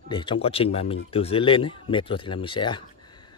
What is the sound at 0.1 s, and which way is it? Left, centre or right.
A man's voice, centre.